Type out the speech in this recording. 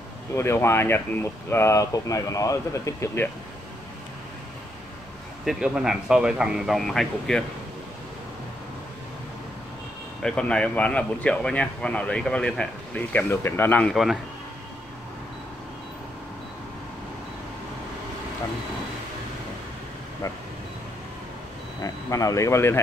Cái điều hòa Nhật một cục này của nó rất là tiết kiệm điện, tiết kiệm hơn hẳn so với thằng dòng hai cục kia. Đây con này em bán là 4 triệu các bác nhé. Con nào lấy các bác liên hệ, đi kèm điều khiển đa năng các bác này. Đấy, bác nào lấy các bác liên hệ.